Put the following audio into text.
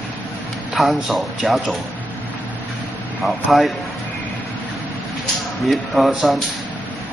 摊手夹肘，好，拍，一二三。